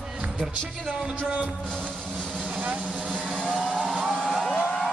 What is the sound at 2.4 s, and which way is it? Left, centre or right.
Speech, right.